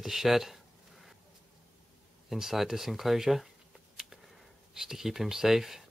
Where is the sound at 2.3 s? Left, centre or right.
Centre.